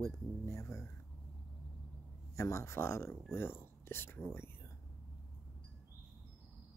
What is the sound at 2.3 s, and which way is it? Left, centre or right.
Speech, left.